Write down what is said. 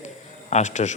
8।